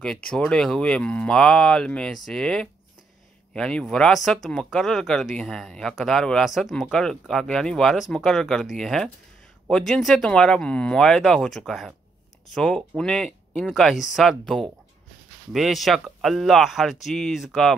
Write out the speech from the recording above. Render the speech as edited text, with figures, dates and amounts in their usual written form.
के छोड़े हुए माल में से यानी वरासत मुकर्रर कर दिए हैं, हकदार वरासत मुकर्रर यानी वारिस मुकर्रर कर दिए हैं, और जिनसे तुम्हारा मुआहिदा हो चुका है, सो उन्हें इनका हिस्सा दो। बेशक अल्लाह हर चीज़ का।